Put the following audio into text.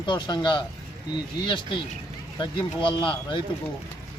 సంతోషంగా ఈ GST తగ్గింపు వలన రైతుకు.